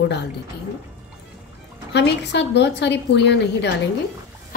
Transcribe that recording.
डाल देती हूँ। हम एक साथ बहुत सारी पूरियाँ नहीं डालेंगे।